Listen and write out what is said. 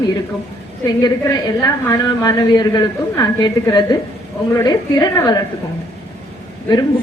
இருக்கும். ஸோ இங்க இருக்கிற எல்லா மாணவ மாணவியர்களுக்கும் நான் கேட்டுக்கிறது, உங்களுடைய திறனை வளர்த்துக்கோங்க. வெறும்.